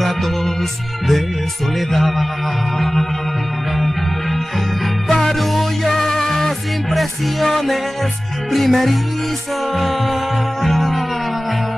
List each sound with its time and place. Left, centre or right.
0.0 s music: centre
5.0 s music: centre
5.3 s music: centre
6.9 s music: centre